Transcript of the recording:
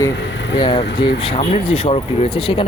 যে সামনের যে সড়কটি রয়েছে সেখানে।